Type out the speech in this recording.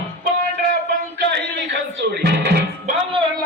पांढरा पंखा, हिरवी खंचोळी, बांग.